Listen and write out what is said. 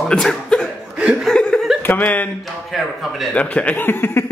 Come in. Don't care, we're coming in. Okay.